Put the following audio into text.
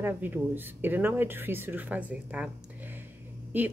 Maravilhoso. Ele não é difícil de fazer, tá? E